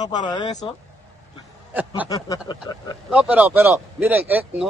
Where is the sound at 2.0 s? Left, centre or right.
Centre.